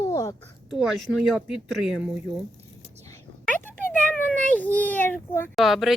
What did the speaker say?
Точно, я підтримую. Давайте підемо на гірку. Добре.